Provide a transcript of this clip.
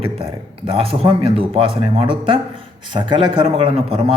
ದಾಸೋಹಂ ಎಂದು ಉಪಾಸನೆ ಮಾಡುತ್ತಾ ಸಕಲ ಕರ್ಮಗಳನ್ನು.